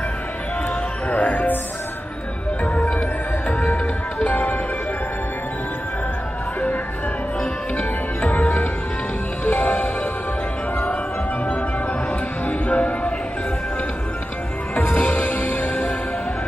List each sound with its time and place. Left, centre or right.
1.1 s music: left
2.6 s music: left
7.7 s music: left
12.1 s music: left
15.0 s music: left